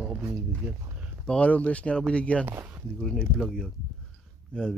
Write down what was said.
Ako binibigyan. Pangalawang beses niya ako binigyan. Hindi ko rin na-vlog yun. Yan.